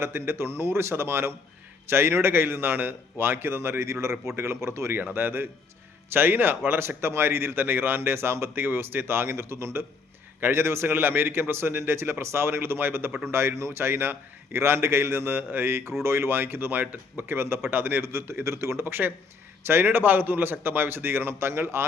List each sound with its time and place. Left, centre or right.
0.0 s a man's voice: right
4.4 s speech: right
5.1 s speech: right
6.7 s a man's voice: right
17.2 s a man's voice: right
17.7 s a man's voice: right
18.9 s speech: right